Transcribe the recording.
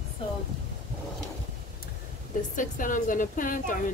So the 6 that I'm gonna plant are in